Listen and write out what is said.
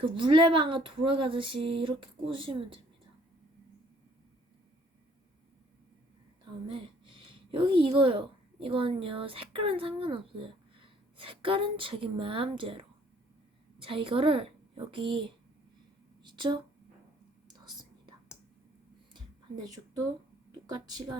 그 물레방아 돌아가듯이 이렇게 꽂으시면 됩니다. 다음에 여기 이거요. 이건요, 색깔은 상관없어요. 색깔은 자기 마음대로. 자, 이거를 여기 있죠? 넣습니다. 반대쪽도 똑같이가.